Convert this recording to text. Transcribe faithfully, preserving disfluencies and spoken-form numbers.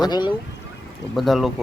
તો બધા લોકો.